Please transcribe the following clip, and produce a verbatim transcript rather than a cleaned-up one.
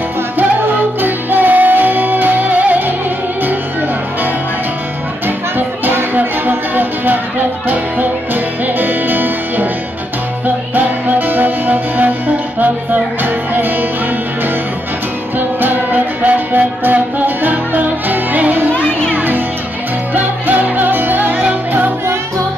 Poker face, yeah. Poker face, yeah. Poker face, yeah. Poker face, yeah. Poker face.